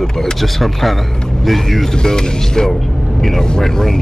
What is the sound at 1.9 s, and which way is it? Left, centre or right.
Speech, centre.